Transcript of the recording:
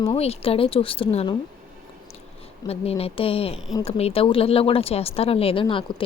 ఇక్కడే చూస్తున్నాను. మరి నేనైతే ఇంకా మిగతా ఊర్లలో కూడా చేస్తారో లేదో నాకు.